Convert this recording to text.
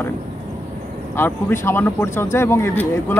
আর খুবই সামান্য পরিচর্যা এবং এগুলা।